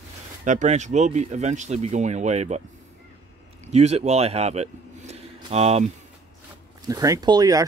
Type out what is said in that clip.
That branch will be eventually be going away, but use it while I have it. The crank pulley